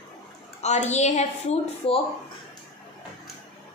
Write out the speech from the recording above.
और ये है फ्रूट फोक।